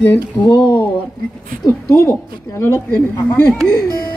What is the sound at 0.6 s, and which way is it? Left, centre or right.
Speech, left.